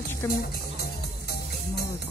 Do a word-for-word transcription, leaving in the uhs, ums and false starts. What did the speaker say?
Молоко.